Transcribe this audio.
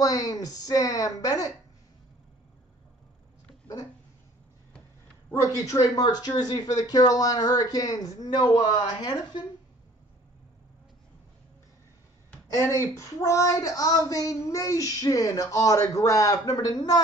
Flames, Sam Bennett. Rookie trademarks jersey for the Carolina Hurricanes, Noah Hanifin. And a Pride of a Nation autograph, number to